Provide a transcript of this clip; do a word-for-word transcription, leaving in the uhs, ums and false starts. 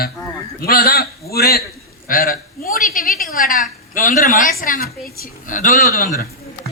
உங்களை தான் ஊரே வேற. மூடிட்டு வீட்டுக்கு வாடா. இதோ வந்துடுறேம்மா. பேசுறாங்க பேச்சு. இதோ இதோ, இதோ வந்துடுறேன்.